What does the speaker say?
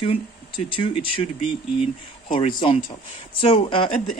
to 2, it should be in horizontal. So at the